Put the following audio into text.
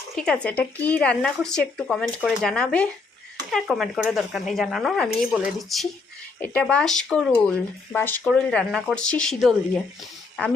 ঠিক আছে, এটা কি রান্না করছি একটু কমেন্ট করে জানাবে। হ্যাঁ, কমেন্ট করে দরকার নেই জানানোর, আমিই বলে দিচ্ছি। এটা বাঁশকরুল রান্না করছি শীতল দিয়ে। আমি।